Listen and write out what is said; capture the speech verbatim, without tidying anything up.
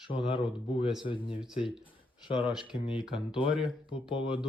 Що, народ, був я сьогодні в цій шарашкіній конторі по поводу.